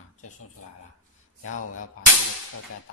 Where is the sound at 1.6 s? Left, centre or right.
Left.